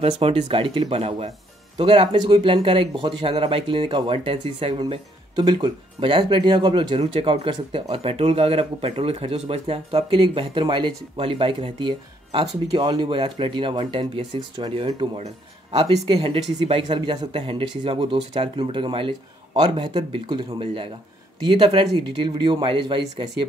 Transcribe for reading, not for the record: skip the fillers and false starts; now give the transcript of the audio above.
Plus point इस गाड़ी के लिए बना हुआ है। तो अगर आप में से कोई प्लान कर रहा है एक बहुत ही शानदार बाइक लेने का 110 cc segment में, तो बिल्कुल बजाज प्लेटिना को आप लोग जरूर चेकआउट कर सकते हैं। और पेट्रोल का, अगर आपको पेट्रोल के खर्चों से बचना है तो आपके लिए एक बेहतर माइलेज वाली बाइक रहती है आप सभी की all new Bajaj Platina 110 BS6 2022 model. आप इसके 100 cc bike के साथ भी जा सकते हैं। 100 cc में आपको 2 से 4 किलोमीटर का माइलेज और बेहतर बिल्कुल देखने को मिल जाएगा। तो ये था फ्रेंड्स ये detail video mileage wise कैसी है।